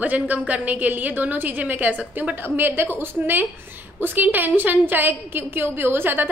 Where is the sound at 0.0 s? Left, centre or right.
Right.